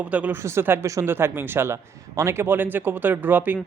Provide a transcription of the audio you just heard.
কবুতরগুলো সুস্থ থাকবে, সুন্দর থাকবে ইনশাআল্লাহ। অনেকে বলেন যে কবুতরের ড্রপিং।